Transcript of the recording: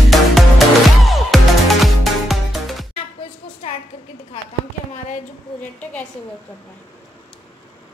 आपको इसको स्टार्ट करके दिखाता हूँ कि हमारा जो प्रोजेक्ट है कैसे वर्क कर रहा है।